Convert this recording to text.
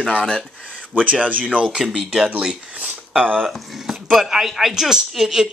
On it, which, as you know, can be deadly. But I just, it